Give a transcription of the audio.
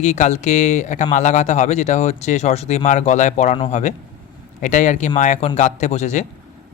কি কালকে একটা মালা গাঁথা হবে, যেটা হচ্ছে সরস্বতী মার গলায় পরানো হবে। এটাই আর কি মা এখন গাঁথতে বসেছে।